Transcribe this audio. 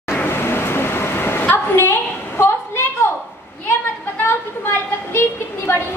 अपने हौसले को ये मत बताओ कि तुम्हारी तकलीफ कितनी बड़ी।